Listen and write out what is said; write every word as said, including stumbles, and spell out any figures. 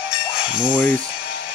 Noise.